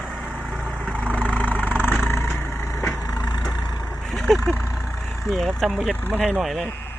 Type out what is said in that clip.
นี่ครับ ซ้ำบ่เฮ็ดมันให้หน่อยเลย